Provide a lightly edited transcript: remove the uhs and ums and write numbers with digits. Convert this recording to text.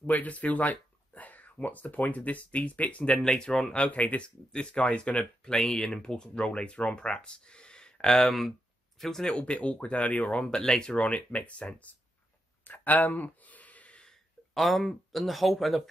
Where it just feels like, what's the point of these bits? And then later on, okay, this guy is going to play an important role later on, perhaps. Feels a little bit awkward earlier on, but later on it makes sense. And the whole and the